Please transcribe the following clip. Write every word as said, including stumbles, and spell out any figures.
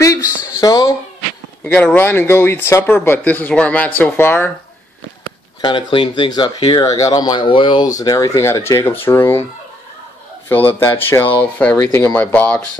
Peeps, so we gotta run and go eat supper, but this is where I'm at so far. Kind of clean things up here. I got all my oils and everything out of Jacob's room. Filled up that shelf, everything in my box.